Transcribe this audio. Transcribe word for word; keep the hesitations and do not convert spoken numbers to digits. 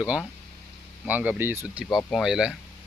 இருக்கோம். வாங்க, அப்படியே சுற்றி பார்ப்போம் வயலை.